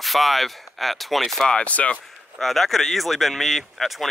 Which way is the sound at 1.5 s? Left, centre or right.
Left.